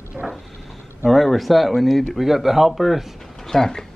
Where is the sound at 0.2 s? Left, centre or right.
Right.